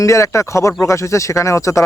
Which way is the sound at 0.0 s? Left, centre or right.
Left.